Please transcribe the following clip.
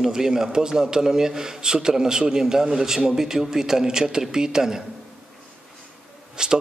Vrijeme, a poznato nam je sutra na sudnjem danu da ćemo biti upitani četiri pitanja.